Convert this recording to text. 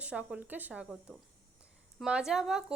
সকলকে স্বাগত। মাজা বা।